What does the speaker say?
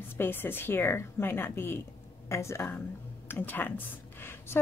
Spaces here might not be as intense.